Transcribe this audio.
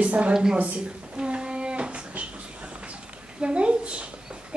Рисовать носик. Давайте.